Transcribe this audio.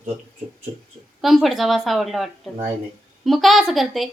चुप चुप चुप. कम्फर्टचा वास आवडला वाटतं. नाही नाही. मग काय असं करते?